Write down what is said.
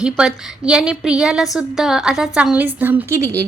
महिपत याने प्रियाला सुद्धा आता चांगलीच धमकी दिलेली.